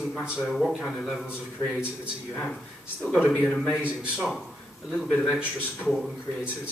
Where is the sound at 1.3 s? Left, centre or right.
Centre.